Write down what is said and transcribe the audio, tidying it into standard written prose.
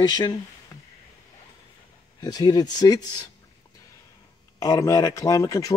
Has heated seats, automatic climate control.